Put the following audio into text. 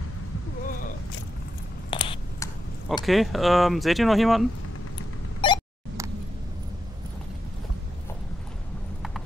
Okay, seht ihr noch jemanden?